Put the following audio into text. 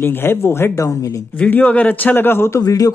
है वो है down milling. Video अगर अच्छा लगा हो तो वीडियो।